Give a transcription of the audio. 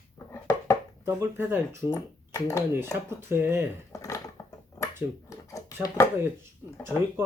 더블 페달 중간에 샤프트에 지금 샤프트가 저희 거.